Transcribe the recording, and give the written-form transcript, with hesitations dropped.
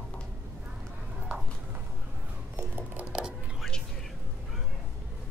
Get electrocuted, but.